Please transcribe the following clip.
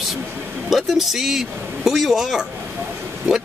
Let them see who you are. What